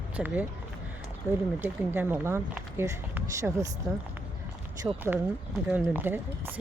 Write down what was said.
Tabii ölümü de gündem olan bir şahıstı. Çokların gönlünde.